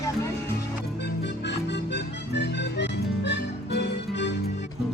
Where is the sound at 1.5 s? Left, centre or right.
Left.